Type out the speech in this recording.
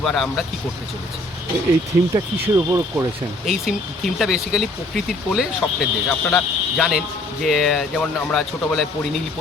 এবার আমরা কি করতে চলেছি। এই থিমটা কিসের উপর করেছেন? এই থিমটা বেসিক্যালি প্রকৃতির কোলে স্বপ্নের দেশ। আপনারা জানেন যে যেমন আমরা ছোটোবেলায় পড়ি নীল।